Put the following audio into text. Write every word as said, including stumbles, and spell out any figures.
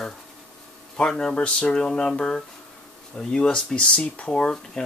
Part number, serial number, a U S B C port, and